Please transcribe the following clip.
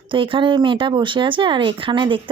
তো এখানে মেয়েটা বসে আছে, আর এখানে দেখতে।